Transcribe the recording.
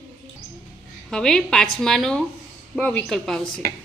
હવે પાંચમાનો બ વિકલ્પ આવશે.